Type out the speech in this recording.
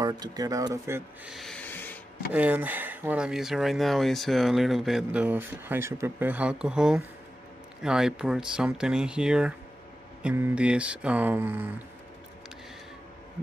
Hard to get out of it. And what I'm using right now is a little bit of isopropyl alcohol. I put something in here in this.